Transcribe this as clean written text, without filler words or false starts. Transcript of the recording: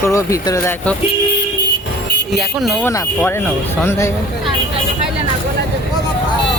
করবো ভিতরে দেখো। এই এখন নেবো না, পরে নেবো সন্ধ্যায়।